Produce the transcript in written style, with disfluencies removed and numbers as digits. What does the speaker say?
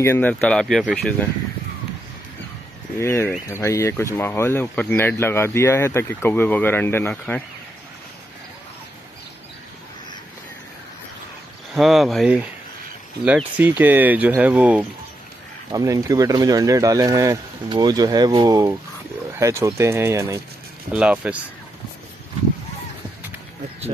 के अंदर tilapia fishes हैं। ये देखें भाई, ये कुछ माहौल है। ऊपर नेट लगा दिया है ताकि कौवे वगैरह अंडे ना खाएं। हाँ भाई, let's see के जो है वो हमने इंक्यूबेटर में जो अंडे डाले हैं वो जो है वो हैच होते हैं या नहीं। अल्लाह हाफिज़। अच्छा।